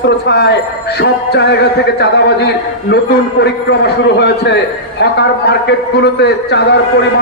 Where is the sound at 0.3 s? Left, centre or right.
Left.